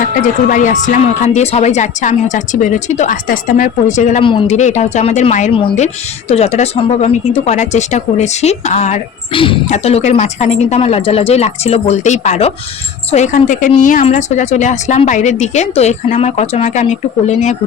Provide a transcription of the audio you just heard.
একটা জেঠুর বাড়ি আসছিলাম, ওখান দিয়ে সবাই যাচ্ছে, আমিও যাচ্ছি, বেরোচ্ছি। তো আস্তে আস্তে আমরা পৌঁছে গেলাম মন্দিরে। এটা হচ্ছে আমাদের মায়ের মন্দির। তো যতটা সম্ভব আমি কিন্তু করার চেষ্টা করেছি। আর এত লোকের মাঝখানে কিন্তু আমার লজ্জা লজ্জাই লাগছিল বলতেই পারো। সো এখান থেকে নিয়ে আমরা সোজা চলে আসলাম বাইরের দিকে। তো এখানে আমার কচমাকে আমি একটু কোলে নিয়ে।